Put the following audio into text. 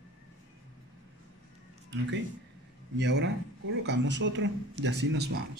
Ok, y ahora colocamos otro y así nos vamos.